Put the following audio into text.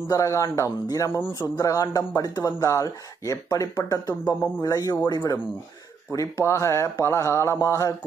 சுந்தரகாண்டம். தினமும் சுந்தரகாண்டம் படித்து வந்தால் எப்படிப்பட்ட துன்பமும் விலகி ஓடிவிடும். குறிப்பாக பல காலமாக.